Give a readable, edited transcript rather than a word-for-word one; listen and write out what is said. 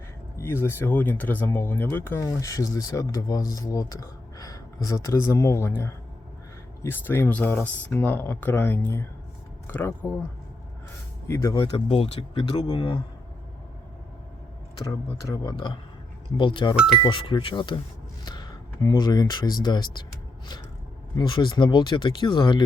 І за сьогодні три замовлення виконали, 62 злотих. За три замовлення. І стоїмо зараз на окраїні Кракова. І давайте болтик підрубимо. Треба, да. Болтяру також включати. Може, він щось дасть. Ну, щось на болті такі взагалі.